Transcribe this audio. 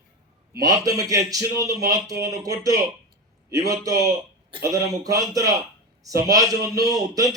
ಮಾಧ್ಯಮಕ್ಕೆ ಹೆಚ್ಚಿನ ಒಂದು ಮಹತ್ವವನ್ನು ಕೊಟ್ಟು ಇವತ್ತು ಅದರ ಮುಖಾಂತರ ಸಮಾಜವನ್ನು ಉನ್ನತಿ.